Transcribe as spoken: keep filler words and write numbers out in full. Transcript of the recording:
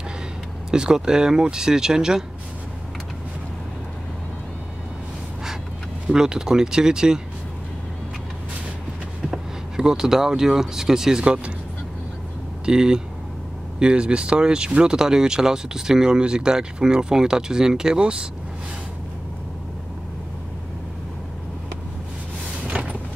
It's got a multi-C D changer, Bluetooth connectivity. If you go to the audio, as you can see, it's got the U S B storage, Bluetooth audio, which allows you to stream your music directly from your phone without using any cables.